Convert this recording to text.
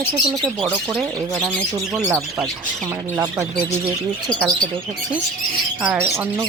বাচ্চাগুলোকে বড় করে এবার আমি তুলবো লাভবার্ড। আমার লাভবার্ড বেবি বেরিয়েছে, কালকে দেখেছি। আর অন্য